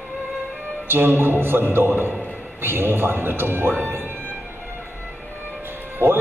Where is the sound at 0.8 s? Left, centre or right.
Right.